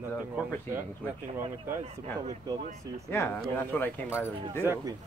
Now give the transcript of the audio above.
The court proceedings. Nothing wrong with that. It's a public building, so you're free. Yeah, I mean, that's what I came by there to do. Exactly.